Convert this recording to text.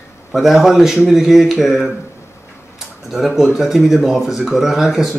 و در حال نشون می‌ده که داره قدرتی می‌ده محافظه کارا هر کس.